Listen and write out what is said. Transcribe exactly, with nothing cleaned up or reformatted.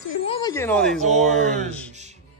Dude, why am I getting all these orange? Orange.